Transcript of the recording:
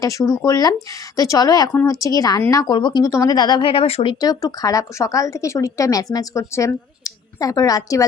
শুরু করলাম। তো চলো এখন হচ্ছে কি রান্না করব, কিন্তু তোমাদের দাদা ভাইয়ের আবার শরীরটাও একটু খারাপ, সকাল থেকে শরীরটা ম্যাচ ম্যাচ করছে। তারপর রাত্রিবেলা।